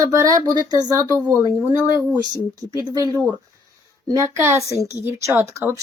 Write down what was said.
Забере, будете задоволені. Вони легусінькі, під велюр, м'якесенькі, дівчатка.